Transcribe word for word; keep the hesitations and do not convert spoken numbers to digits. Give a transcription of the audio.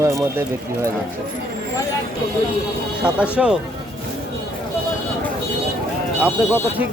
মধ্যে বিক্রি হয়ে যাচ্ছে। সাতাশশো। আপনি কত ঠিক?